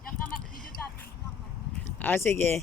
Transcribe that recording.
Diyan ka mag-video, dati. Ah, sige.